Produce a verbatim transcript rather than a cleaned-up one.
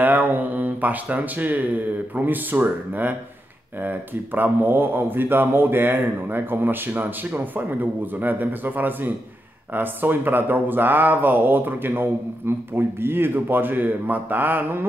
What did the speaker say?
É um, um bastante promissor, né? É, que para a vida moderna, né? Como na China antiga não foi muito uso, né? Tem pessoa que fala assim, ah, só o imperador usava, outro que não, não proibido, pode matar. Não, não.